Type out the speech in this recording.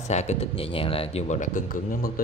Massage kích thích nhẹ nhàng là dương vật đã cương cứng đến mức.